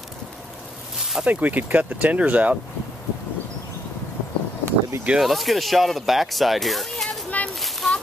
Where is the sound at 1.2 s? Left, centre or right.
Right.